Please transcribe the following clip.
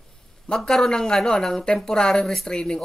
Magkaroon ng temporary restraining.